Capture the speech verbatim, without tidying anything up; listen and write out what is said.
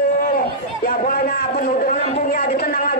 Ya, bolanya penuh dengan lempung ya, ditendang lagi.